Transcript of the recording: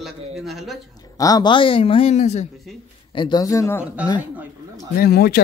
La Cristina se lo echa. Ah, vaya, imagínense. Pues sí. Entonces no es mucha.